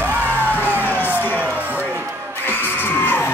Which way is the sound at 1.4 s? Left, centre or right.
Right.